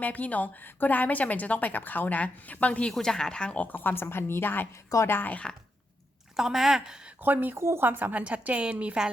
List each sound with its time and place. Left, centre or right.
0.0 s a woman's voice: left
3.0 s speech: centre
3.8 s a woman's voice: left
6.3 s speech: centre
7.2 s a woman's voice: right
8.2 s a woman's voice: right